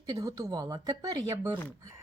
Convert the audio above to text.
Підготувала. Тепер я беру.